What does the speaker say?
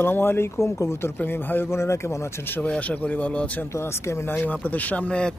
আসসালামু আলাইকুম কবুতর প্রেমী ভাই বোনেরা, কেমন আছেন সবাই? আশা করি ভালো আছেন। তো আজকে আমি নাইম আপনাদের সামনে এক